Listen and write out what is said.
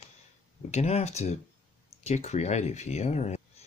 We're going to have to get creative here.